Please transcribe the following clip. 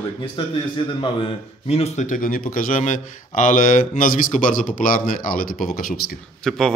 Niestety jest jeden mały minus, tutaj tego nie pokażemy, ale nazwisko bardzo popularne, ale typowo kaszubskie. Typowo.